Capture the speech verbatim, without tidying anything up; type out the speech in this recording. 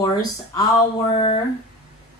Course, our